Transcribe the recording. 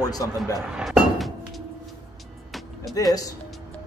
Something better. Now this